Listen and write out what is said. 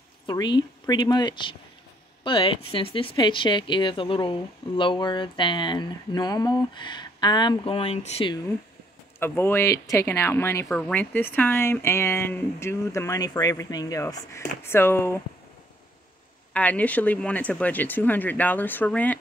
three pretty much. But since this paycheck is a little lower than normal, I'm going to avoid taking out money for rent this time and do the money for everything else. So I initially wanted to budget $200 for rent.